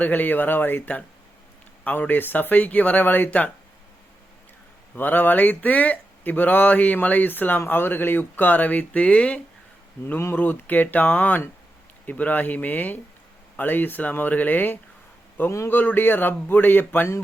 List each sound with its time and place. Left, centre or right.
0.0 s speech: left
4.9 s speech: left
15.4 s a man's voice: left
15.7 s speech: left